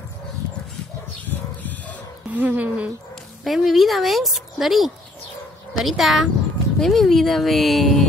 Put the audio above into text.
Ven, mi vida, ven. Dori. Dorita. Ven, mi vida, ven.